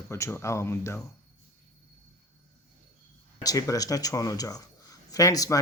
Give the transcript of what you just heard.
છો આવા મુદ્દાઓ છે. પ્રશ્ન 6નો જવાબ. ફ્રેન્ડ્સ.